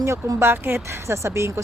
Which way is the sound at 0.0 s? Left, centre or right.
Right.